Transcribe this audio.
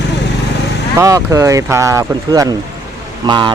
ก็เคยพาเพื่อนๆมา